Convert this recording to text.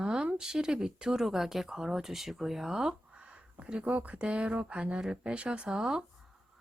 실이 밑으로 가게 걸어주시고요. 그리고 그대로 바늘을 빼셔서